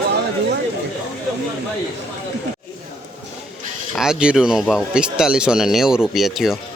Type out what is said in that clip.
આ જીરુનો ભાવ 4590 રૂપિયા થયો.